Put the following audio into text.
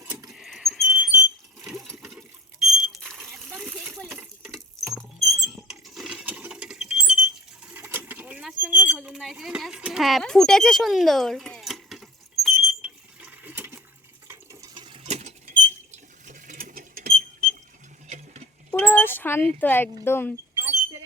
একদম ঠিক বলেছিস। ওনার সঙ্গে হলুদ নাইটির ম্যাচ। হ্যাঁ, ফুটেছে সুন্দর। পুরো শান্ত একদম। আজকের।